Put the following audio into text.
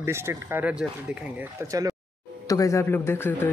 District का रथ यात्रा दिखाएंगे। तो चलो। तो गाइस आप लोग देख सकते हो।